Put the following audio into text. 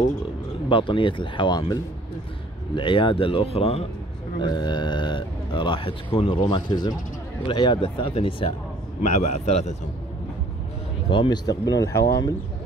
باطنية الحوامل. العيادة الأخرى راح تكون الروماتيزم، والعيادة الثالثة نساء مع بعض ثلاثتهم. فهم يستقبلون الحوامل.